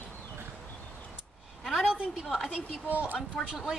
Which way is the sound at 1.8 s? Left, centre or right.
Centre.